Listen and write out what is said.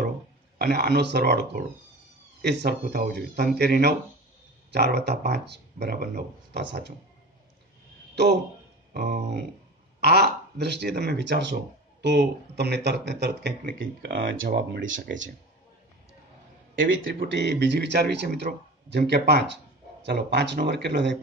અને આનો સરવાળો કરો, એ સરખું થવું જોઈએ. 3 તેરી 9, 4 વત્તા 5 બરાબર 9, તો આ સાચું. તો આ દ્રષ્ટિએ તમે વિચારશો તો તમને તરત ને તરત કંઈક ને કંઈક જવાબ મળી શકે છે. એવી ત્રિપુટી બીજી વિચારવી છે મિત્રો, જેમ કે 5. ચાલો, 5નો વર્ગ કેટલો થાય?